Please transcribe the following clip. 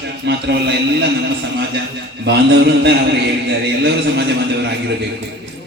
ಮಾತ್ರವಲ್ಲ, ಎಲ್ಲ ನಮ್ಮ ಸಮಾಜ ಬಾಂಧವರು ಅಂತ ಅವರು ಹೇಳಿದ್ದಾರೆ. ಎಲ್ಲರೂ ಸಮಾಜ ಬಾಂಧವರಾಗಿರಬೇಕು.